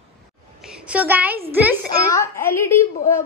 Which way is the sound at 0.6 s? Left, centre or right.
Centre.